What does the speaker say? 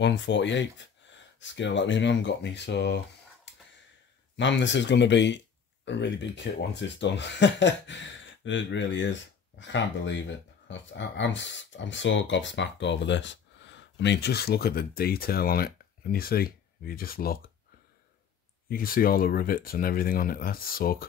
1/48 scale that my mum got me. So, mum, this is going to be a really big kit once it's done. It really is. I can't believe it. I'm so gobsmacked over this. I mean, just look at the detail on it. Can you see? If you just look, you can see all the rivets and everything on it. That's so